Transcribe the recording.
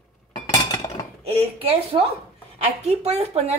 El queso, aquí puedes poner.